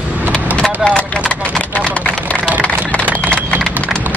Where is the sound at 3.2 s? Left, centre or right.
Left.